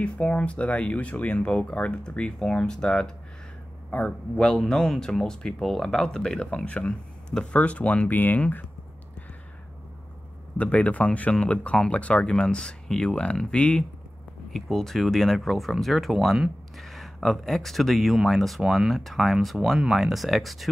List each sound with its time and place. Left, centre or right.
0.0 s a man's voice: centre
4.4 s speech: centre; by 8.6 s left
10.6 s speech: left
14.5 s speech: centre